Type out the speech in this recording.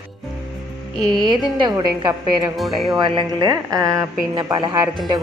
ഏതിന്റെ കൂടെയും, കപ്പയുടെ കൂടെയോ അല്ലെങ്കിൽ പിന്നെ പലഹാരത്തിന്റെ.